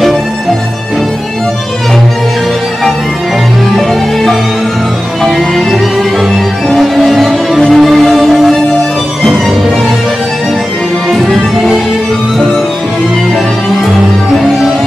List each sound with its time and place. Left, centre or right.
3.7 s music: centre
11.1 s music: centre